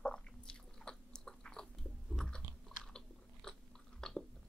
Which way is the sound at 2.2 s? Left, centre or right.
Centre.